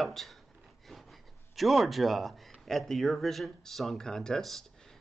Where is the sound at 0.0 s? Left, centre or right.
Centre.